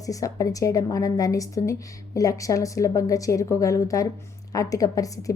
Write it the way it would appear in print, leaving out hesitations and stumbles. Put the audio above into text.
పనిచేయడం ఆనందాన్ని ఇస్తుంది. మీ లక్ష్యాలను సులభంగా చేరుకోగలుగుతారు. ఆర్థిక పరిస్థితి.